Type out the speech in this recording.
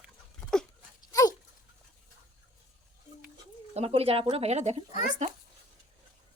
তোমার কলিজার আপুরা ভাইয়ারা দেখেন অবস্থা।